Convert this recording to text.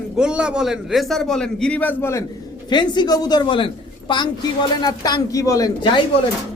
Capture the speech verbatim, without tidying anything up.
গোল্লা বলেন, রেসার বলেন, গিরিবাজ বলেন, ফেন্সি কবুতর বলেন, পাঙ্কি বলেন আর টাঙ্কি বলেন, যাই বলেন।